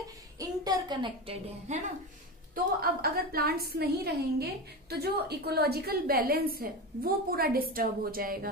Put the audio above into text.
Interconnected है, है ना। तो अब अगर प्लांट्स नहीं रहेंगे तो जो इकोलॉजिकल बैलेंस है वो पूरा डिस्टर्ब हो जाएगा।